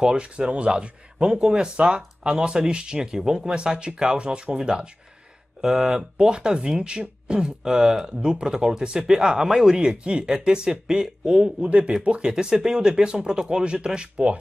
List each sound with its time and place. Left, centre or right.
0.0 s speech: centre